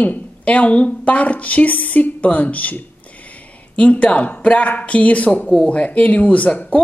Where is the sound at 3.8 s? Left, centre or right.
Left.